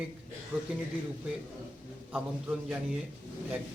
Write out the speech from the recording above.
প্রতিনিধি রূপে আমন্ত্রণ জানিয়ে এক।